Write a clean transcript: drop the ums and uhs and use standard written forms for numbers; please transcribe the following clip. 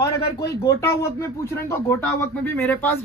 और अगर कोई गोटा वर्क में पूछ रहे हैं तो गोटा वर्क में भी मेरे पास।